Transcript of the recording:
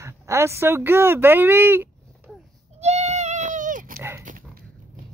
That's so good, baby. Yay!